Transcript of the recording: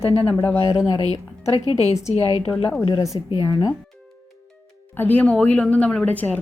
തന്നെ നമ്മുടെ വയറ് നിറയും. അത്രയ്ക്ക് ടേസ്റ്റി ആയിട്ടുള്ള ഒരു റെസിപ്പിയാണ്. അധികം ഓയിലൊന്നും നമ്മളിവിടെ.